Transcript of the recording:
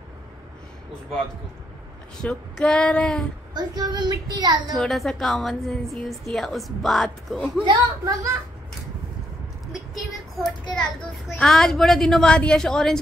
उस बात को। शुक्र है। उसके ऊपर मिट्टी डाल दो। थोड़ा सा common sense use किया उस बात को। लो मम्मा, मिट्टी में खोद के डाल दो उसको। आज बड़े दिनों बाद यश ऑरेंज।